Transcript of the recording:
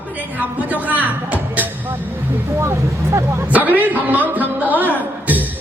ไม่ได้ทำพระเจ้าค่ะ สักนิด ทำมังทำเออ